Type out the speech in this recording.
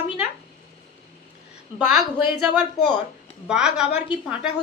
না? বাঘ হয়ে যাওয়ার পর বাঘ আবার কি পাঁঠা?